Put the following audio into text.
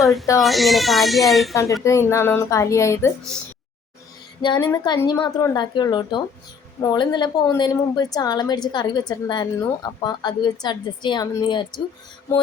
കേട്ടോ ഇങ്ങനെ കാലിയായി കണ്ടിട്ട് ഇന്നാണ് ഒന്ന് കാലിയായത്. ഞാനിന്ന് കഞ്ഞി മാത്രം ഉണ്ടാക്കിയുള്ളൂ കേട്ടോ. മോളിന്നലെ പോകുന്നതിന് മുമ്പ് ചാള മേടിച്ച് കറി വെച്ചിട്ടുണ്ടായിരുന്നു. അപ്പോൾ അത് വെച്ച് അഡ്ജസ്റ്റ് ചെയ്യാമെന്ന് വിചാരിച്ചു.